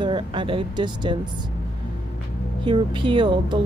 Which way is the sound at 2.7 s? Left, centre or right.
Centre.